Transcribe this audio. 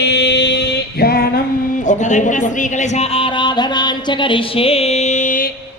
ధ్యానం ఒక తదంగ శ్రీకలశ ఆరాధనాంచ కరిష్యే.